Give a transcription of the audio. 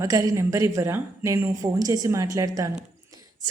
అమ్మగారి నెంబర్ ఇవ్వరా? నేను ఫోన్ చేసి మాట్లాడతాను.